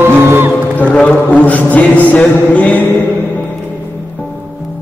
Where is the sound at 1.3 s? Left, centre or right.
Left.